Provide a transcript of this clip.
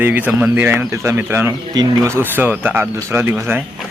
देवीचं मंदिर आहे ना, त्याचा मित्रांनो 3 दिवस उत्सव होता, आज दुसरा दिवस आहे.